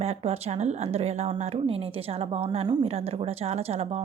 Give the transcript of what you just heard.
Back to our channel. అందరూ ఎలా ఉన్నారు? నేనైతే చాలా బాగున్నాను. మీరందరూ కూడా చాలా చాలా బాగున్నారు.